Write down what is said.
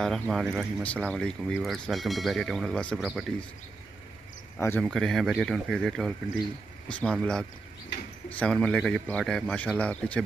रहमानिर्रहीम। अस्सलाम वालेकुम viewers, welcome to Bahria Town Al Wasif Properties. आज हम खड़े हैं बहरिया town phase 8 Rawalpindi Usman block 7 मरले का ये प्लाट है। माशाल्लाह पीछे।